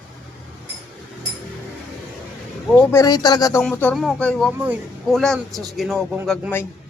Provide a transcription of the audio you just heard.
Overheat talaga tong motor mo kay wa mo coolant. Sus, Ginoo kong gagmay.